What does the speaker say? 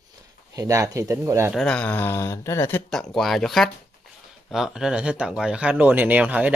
Thì Đạt thì tính của Đạt rất là thích tặng quà cho khách. Đó, rất là thích tặng quà cho khách luôn. Thì anh em thấy.